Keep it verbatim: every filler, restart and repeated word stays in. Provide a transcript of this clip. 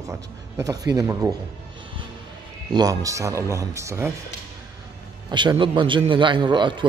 نفخ فينا من روحه. اللهم المستعان، اللهم استغاث، عشان نضمن جنة لا عين رأت.